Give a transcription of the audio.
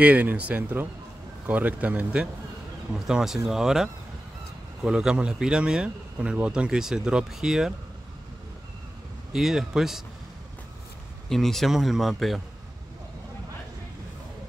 Quede en el centro correctamente, como estamos haciendo ahora. Colocamos la pirámide con el botón que dice Drop Here y después iniciamos el mapeo.